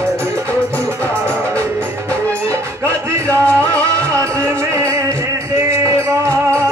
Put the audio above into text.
को झुकाएंगे। गजराज मेरे देवा।